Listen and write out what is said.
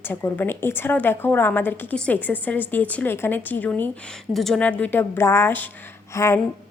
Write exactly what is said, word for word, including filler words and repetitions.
ইচ্ছা করবে না। এছাড়াও দেখো, ওরা আমাদেরকে কিছু এক্সেসরিজ দিয়েছিল। এখানে চিরুনি, দুজনার দুইটা ব্রাশ, হ্যান্ড।